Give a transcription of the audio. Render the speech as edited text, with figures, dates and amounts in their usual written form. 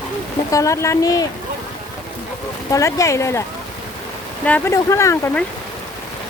ในเกาลัดร้านนี้ เกาลัดใหญ่เลยแหละ เดี๋ยวไปดูข้างล่างก่อนไหม